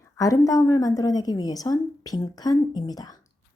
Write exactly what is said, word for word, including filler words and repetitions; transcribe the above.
아름다움을 만들어내기 위해선 빈칸입니다.